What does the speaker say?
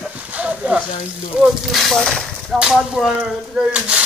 Yeah. Oh, man. That bad boy,